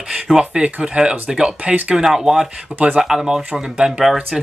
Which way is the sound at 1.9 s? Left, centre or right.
Centre.